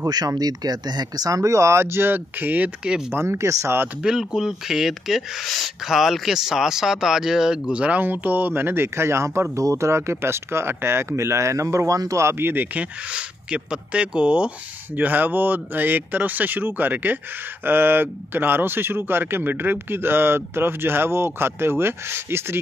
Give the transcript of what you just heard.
खुश आमदीद कहते हैं। किसान भाई, आज खेत के बंद के साथ बिल्कुल खेत के खाल के साथ साथ आज गुज़रा हूँ तो मैंने देखा यहाँ पर दो तरह के पेस्ट का अटैक मिला है। नंबर 1 तो आप ये देखें कि पत्ते को जो है वो एक तरफ से शुरू करके किनारों से शुरू करके मिडरिब की तरफ जो है वो खाते हुए इस तरीके।